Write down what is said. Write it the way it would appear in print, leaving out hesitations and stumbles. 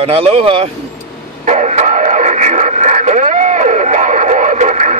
And aloha.